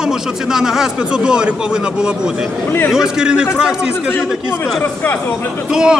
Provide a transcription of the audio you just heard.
Що ціна на газ 500 доларів повинна була бути. І ось керівник фракції, скажи, такі скаже. Розказував, блін. Хто?